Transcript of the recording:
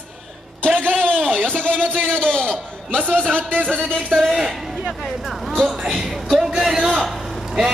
これからもよさこい祭りなどをますます発展させていくため、今回の、